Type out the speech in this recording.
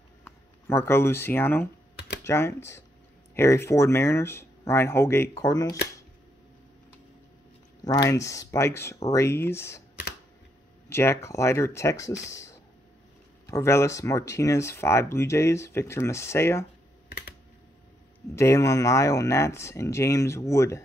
Marco Luciano, Giants. Harry Ford, Mariners. Ryan Holgate, Cardinals. Ryan Spikes, Rays. Jack Leiter, Texas. Orvelis Martinez, 5 Blue Jays. Victor Masaya. Dalen Lyle, Nats. And James Wood,